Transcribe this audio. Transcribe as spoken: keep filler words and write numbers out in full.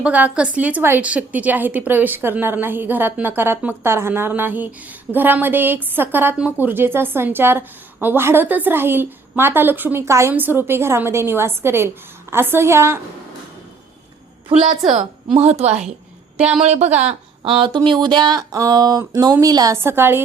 बघा, कसलीच वाईट शक्ती जी आहे ती प्रवेश करणार नाही, घरात नकारात्मकता राहणार नाही, घरामध्ये एक सकारात्मक ऊर्जेचा संचार वाढतच राहील. माता लक्ष्मी कायमस्वरूपी घरामध्ये निवास करेल, असं ह्या फुलाचं महत्त्व आहे. त्यामुळे बघा, तुम्ही उद्या नवमीला सकाळी.